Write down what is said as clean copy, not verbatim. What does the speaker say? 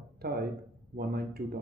Type 192.